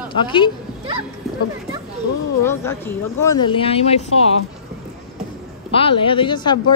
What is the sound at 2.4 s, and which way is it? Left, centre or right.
Speech, centre.